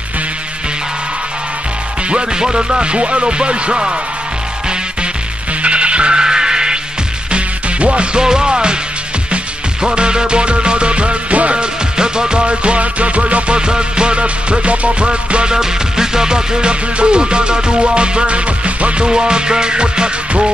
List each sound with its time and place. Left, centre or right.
2.0 s music: right
5.6 s music: right
7.3 s music: right
9.8 s music: right
12.0 s music: right
15.5 s music: centre